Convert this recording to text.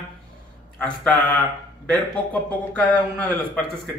hasta ver poco a poco cada una de las partes que